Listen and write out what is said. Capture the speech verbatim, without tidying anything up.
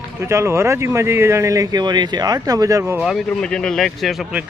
તો ચાલો હરાજીમાં જઈએ, જાણી લઈએ કેવા રહે છે આજના બજાર ભાવ. આ મિત્રો, channel like, share, subscribe.